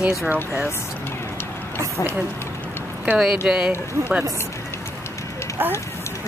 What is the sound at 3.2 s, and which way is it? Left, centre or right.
Speech, centre.